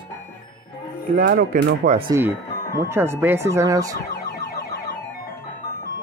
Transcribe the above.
Claro que no fue así. Muchas veces, amigos.